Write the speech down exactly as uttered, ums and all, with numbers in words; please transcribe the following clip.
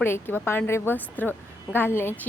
किंवा पांढरे वस्त्र घालण्याची.